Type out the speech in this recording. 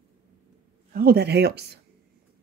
Oh, that helps.